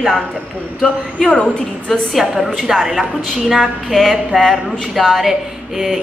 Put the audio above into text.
Brillante appunto, io lo utilizzo sia per lucidare la cucina che per lucidare.